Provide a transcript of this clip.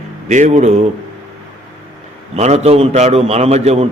దేవుడు మనతో ఉంటాడు, మన మధ్య.